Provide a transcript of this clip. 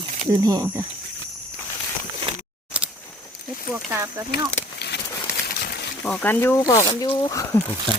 อื่นแห้งจ้ะ เฮ็ดปวกตาบจ้ะพี่น้อง พอกันอยู่ พอกันอยู่ ปวกตาบ